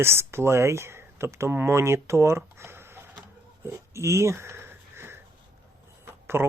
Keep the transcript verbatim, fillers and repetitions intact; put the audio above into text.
Дисплей, тобто монітор, і.